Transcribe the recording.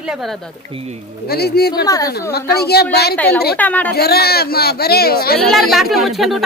ಇಲ್ಲೇ ಬರೋದು ಅದು. ಗಲೀಜ್ ನೀರ್ ಬರ್ತದಣ್ಣ. ಮಕ್ಕಳಿಗೆ ಬಾರಿ ತೊಂದ್ರೆ. ಜ್ವರ ಬರೇ. ಎಲ್ಲರೂ ಬಾಗ್ಲು ಮುಚ್ಕೊಂಡು ಊಟ.